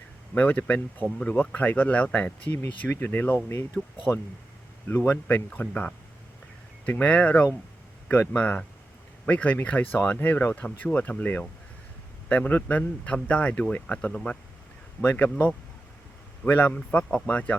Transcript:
ไม่ว่าจะเป็นผมหรือว่าใครก็แล้วแต่ที่มีชีวิตอยู่ในโลกนี้ทุกคน ล้วนเป็นคนบาป ถึงแม้เราเกิดมา ไม่เคยมีใครสอนให้เราทำชั่วทำเลว แต่มนุษย์นั้นทำได้โดยอัตโนมัติ เหมือนกับนก เวลามันฟักออกมาจาก